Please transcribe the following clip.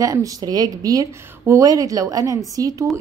مشترياه كبير، ووارد لو أنا نسيته.